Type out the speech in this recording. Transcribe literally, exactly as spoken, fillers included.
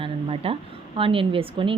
అనమాట. ఆనియన్ వేసుకొని.